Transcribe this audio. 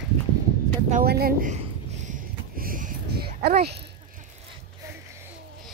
Tatawanan. Aray.